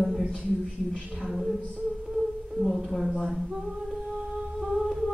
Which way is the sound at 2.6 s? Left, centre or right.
Centre.